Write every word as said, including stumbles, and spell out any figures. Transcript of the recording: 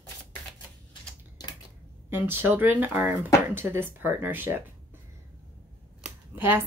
And children are important to this partnership. Past